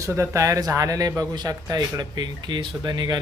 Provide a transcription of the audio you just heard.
सुद्धा तयार झालेलं आहे, बघू शकता. इकडे पिंकी सुद्धा निघाली.